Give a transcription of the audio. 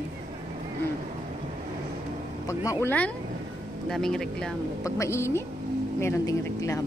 Pag maulan, daming reklamo. Pag mainit, meron ding reklamo.